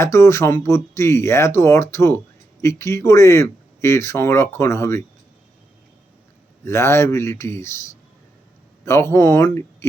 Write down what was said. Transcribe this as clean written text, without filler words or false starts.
এত সম্পত্তি, এত অর্থ, এ কী করে এর সংরক্ষণ হবে? লায়াবিলিটিস। তখন।